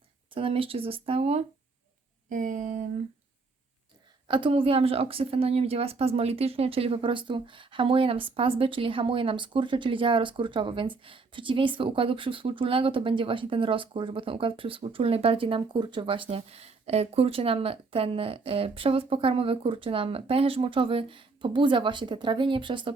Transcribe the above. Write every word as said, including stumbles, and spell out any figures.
Co nam jeszcze zostało? Ym... A tu mówiłam, że oksyfenonium działa spazmolitycznie, czyli po prostu hamuje nam spazmy, czyli hamuje nam skurcze, czyli działa rozkurczowo, więc przeciwieństwo układu przywspółczulnego to będzie właśnie ten rozkurcz, bo ten układ przywspółczulny bardziej nam kurczy właśnie, kurczy nam ten przewód pokarmowy, kurczy nam pęcherz moczowy, pobudza właśnie te trawienie przez to.